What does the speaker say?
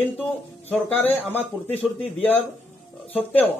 কিন্তু চৰকাৰে আমাক প্ৰতিশ্ৰুতি দিয়াৰ সত্ত্বেও।